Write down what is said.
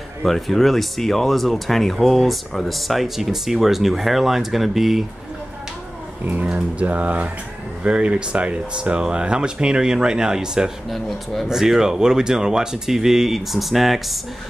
But if you really see, all those little tiny holes are the sites. You can see where his new hairline's gonna be. And very excited. So how much pain are you in right now, Yusef? None whatsoever. Zero. What are we doing? We're watching TV, eating some snacks.